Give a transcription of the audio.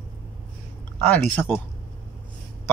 Alis ako.